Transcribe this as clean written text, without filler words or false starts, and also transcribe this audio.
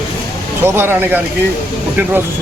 శోభారాణి గారికి పుట్టినరోజు.